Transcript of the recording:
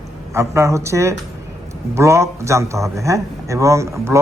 আপনার হচ্ছে ব্লক জানতে হবে, হ্যাঁ, এবং ব্লক।